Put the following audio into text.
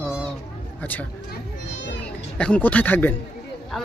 ও, আচ্ছা, এখন কোথায় থাকবেন?